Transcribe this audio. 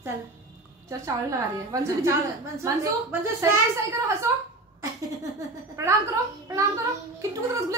चल चल चावल लगा रही है। वंशु भी वंशु सही करो, हंसो, प्रणाम करो, प्रणाम करो। किट्टू को तो रसगुल्ले।